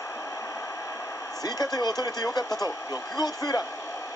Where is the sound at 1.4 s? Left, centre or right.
Left.